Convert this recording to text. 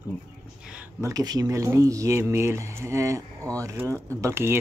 बल्कि फ़ीमेल नहीं, ये मेल है, और बल्कि ये।